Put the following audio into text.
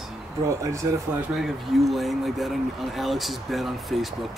Bro, I just had a flashback of you laying like that on Alex's bed on Facebook.